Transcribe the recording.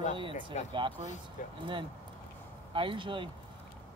Instead of backwards. And then I usually.